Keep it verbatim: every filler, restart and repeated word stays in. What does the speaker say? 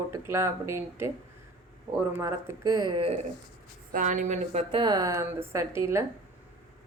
போட்டுக்கலாம் அப்படின்ட்டு ஒரு மரத்துக்கு சாணி மண் பார்த்தா அந்த சட்டியில்.